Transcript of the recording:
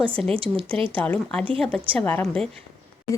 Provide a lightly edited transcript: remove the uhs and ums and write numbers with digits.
முத்திரைத்தாளும் அதிகபட்ச வரம்பு.